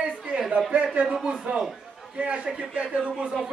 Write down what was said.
Esquerda, Peter do Busão. Quem acha que Peter do Busão foi